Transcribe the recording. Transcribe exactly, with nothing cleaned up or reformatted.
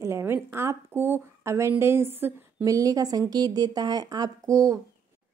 Eleven आपको abundance मिलने का संकेत देता है, आपको।